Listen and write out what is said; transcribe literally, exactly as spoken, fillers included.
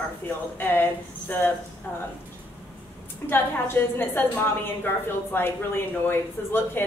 Garfield, and the um, duck hatches, and it says mommy, and Garfield's like really annoyed. It says, look kid,